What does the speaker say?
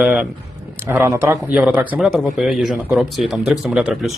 Гра на траку, Euro Truck Simulator, то я їжджу на коробці, там Drive Simulator плюс.